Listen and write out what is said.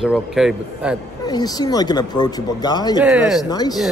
Are okay, but that... You seem like an approachable guy. You dress nice.